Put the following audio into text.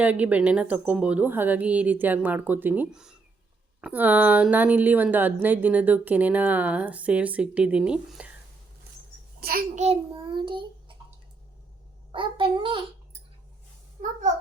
ಬೆಣ್ಣೆನ ತೊಗೊಬೋದು. ಹಾಗಾಗಿ ಈ ರೀತಿಯಾಗಿ ಮಾಡ್ಕೋತೀನಿ. ನಾನಿಲ್ಲಿ ಒಂದು 15 ದಿನದ ಕೆನೆನ ಸೇರಿಸಿಟ್ಟಿದ್ದೀನಿ. ಮಾಡಿ.